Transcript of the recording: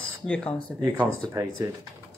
You're constipated. You're constipated.